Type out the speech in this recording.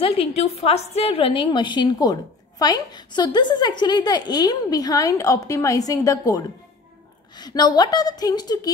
Into faster running machine code. Fine. So this is actually the aim behind optimizing the code. Now what are the things to keep